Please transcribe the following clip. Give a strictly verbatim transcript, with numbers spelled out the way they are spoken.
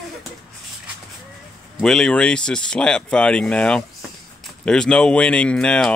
Willie Reese is slap fighting now. There's no winning now.